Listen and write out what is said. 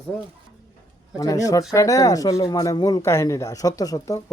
মানে শর্টকাটে আসলে মানে মূল কাহিনীটা সত্য সত্য।